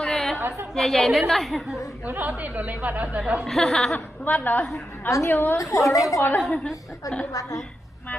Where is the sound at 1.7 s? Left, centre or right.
Left.